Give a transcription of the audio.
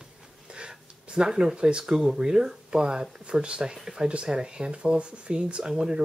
It's not going to replace Google Reader, but for if I just had a handful of feeds I wanted to